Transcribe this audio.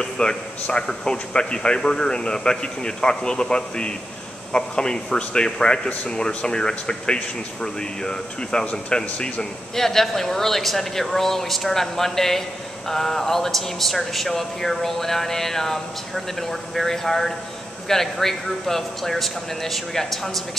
With soccer coach Becky Heiberger. And Becky, can you talk a little bit about the upcoming first day of practice and what are some of your expectations for the 2010 season? Yeah, definitely. We're really excited to get rolling. We start on Monday. All the teams starting to show up here, rolling on in. Heard they've been working very hard. We've got a great group of players coming in this year. We got tons of